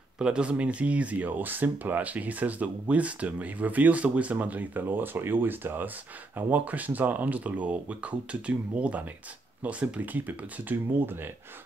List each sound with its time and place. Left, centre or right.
0.2 s speech: centre; by 11.1 s right